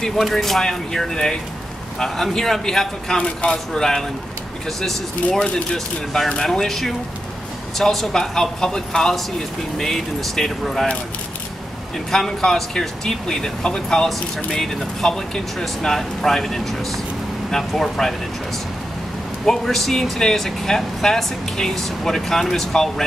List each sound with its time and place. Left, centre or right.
0.0 s speech: centre
5.4 s speech: centre
12.1 s speech: centre
19.4 s speech: centre